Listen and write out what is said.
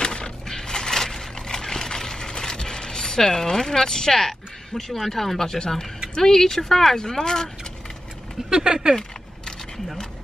So let's chat. What you want to tell them about yourself? When you eat your fries tomorrow? No.